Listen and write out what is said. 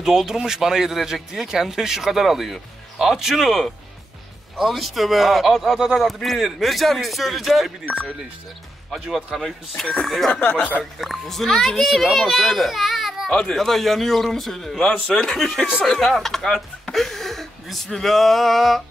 Doldurmuş bana yedirecek diye kendi şu kadar alıyor. At şunu. Al işte be. Ha, at at at at at. Bir. Ne şarkı söyleyeceğim? Ne bileyim söyle işte. Hacivat Karagöz söyle. Ne aklıma şarkı. Uzun inceyi söyle. Tamam söyle. Hadi. Ya da yanıyorum söyle. Lan söyle bir şey söyle artık hadi. Bismillah.